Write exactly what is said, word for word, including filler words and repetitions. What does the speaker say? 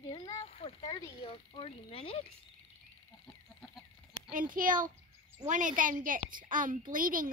Doing that for thirty or forty minutes until one of them gets um bleeding.